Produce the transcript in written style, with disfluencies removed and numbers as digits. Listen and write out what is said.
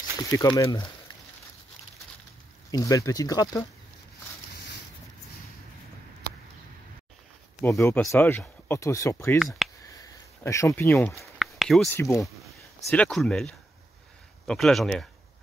Ce qui fait quand même une belle petite grappe. Bon ben au passage, autre surprise, un champignon qui est aussi bon, c'est la coulemelle. Donc là j'en ai un.